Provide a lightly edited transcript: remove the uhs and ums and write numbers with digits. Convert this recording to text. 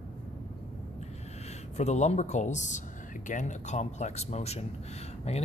For the lumbricals, again, a complex motion. I'm going